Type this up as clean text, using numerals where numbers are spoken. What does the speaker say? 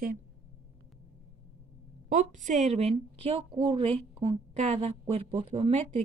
Observen qué ocurre con cada cuerpo geométrico.